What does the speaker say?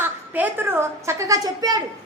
పేతురు చక్కగా చెప్పాడు.